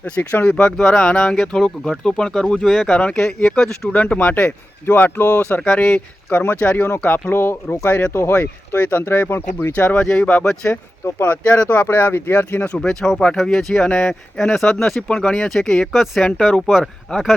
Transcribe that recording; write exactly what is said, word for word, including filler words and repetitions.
શિક્ષણ વિભાગ દ્વારા આના અંગે થોડુંક ઘટતું પણ કરવું જોઈએ, કારણ કે એક જ સ્ટુડન્ટ માટે જો આટલો સરકારી કર્મચારીઓનો કાફલો રોકાઈ રહેતો હોય તો એ તંત્રએ પણ ખૂબ વિચારવા જેવી બાબત છે. તો પણ અત્યારે તો આપણે આ વિદ્યાર્થીને શુભેચ્છાઓ પાઠવીએ છીએ અને એને સદનસીબ પણ ગણીએ છીએ કે એક જ સેન્ટર ઉપર આખા